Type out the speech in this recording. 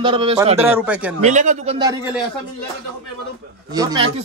15 रुपए के अंदर मिलेगा दुकानदारी के लिए, ऐसा मिल जाएगा। देखो ये 35।